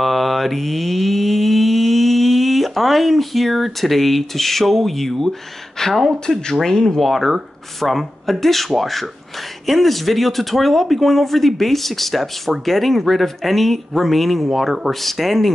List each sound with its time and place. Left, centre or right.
0.0 s mantra: centre
5.8 s speech: centre
6.2 s speech: centre